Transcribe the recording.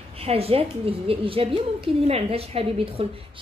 حاجات اللي هي إيجابية. ممكن اللي ما عندهاش حبيب يدخل.